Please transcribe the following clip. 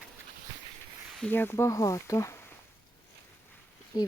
Як багато. І